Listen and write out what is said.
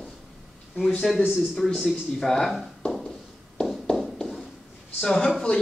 And we've said this is 365. So hopefully